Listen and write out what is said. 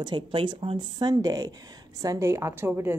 Take place on Sunday, October the